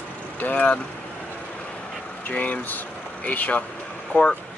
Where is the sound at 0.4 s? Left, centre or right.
Left.